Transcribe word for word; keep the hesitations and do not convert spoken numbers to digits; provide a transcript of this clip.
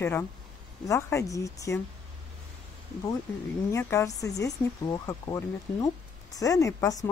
Заходите. Мне кажется, здесь неплохо кормят. Ну, цены посмотрим.